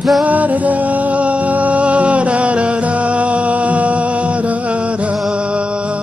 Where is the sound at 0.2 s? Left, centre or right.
Right.